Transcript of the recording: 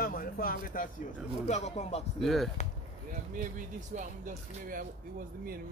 Yeah, man, the farm get us used. Yeah, man. We go come back still. Yeah. Yeah, maybe this one just maybe it was the main.